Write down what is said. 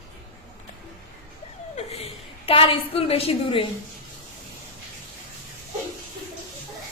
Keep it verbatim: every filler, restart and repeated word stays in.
কার school বেশি দূরে?